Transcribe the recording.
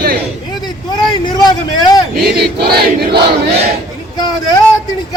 நீதித்துறை நிர்வாகமே, நீதித்துறை நிர்வாகமே, திணிக்காதே. திணிக்காதே.